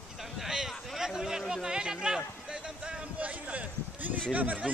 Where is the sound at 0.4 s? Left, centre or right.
Centre.